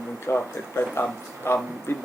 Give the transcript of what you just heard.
มันก็เป็นไปตามวิ